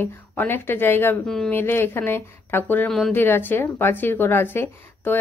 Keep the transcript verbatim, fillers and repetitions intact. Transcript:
অনেকটা জায়গা মিলে এখানে ঠাকুরের মন্দির আছে, প্রাচীর করা আছে। তো।